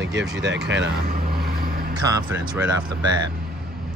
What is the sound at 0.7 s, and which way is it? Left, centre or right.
Vehicle, right.